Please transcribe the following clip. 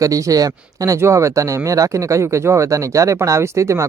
કરી છે અને જો હવે તને મેં રાખીને કહ્યું કે જો હવે તને ક્યારે પણ આવી સ્થિતિમાં.